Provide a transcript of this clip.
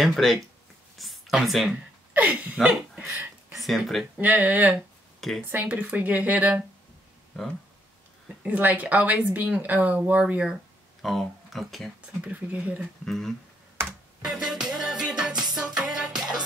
Sempre something. No? Sempre. Yeah. Okay. Sempre fui guerreira. Huh? It's like always being a warrior. Oh, okay. Sempre fui guerreira. Bebedeira, vida de solteira, quero.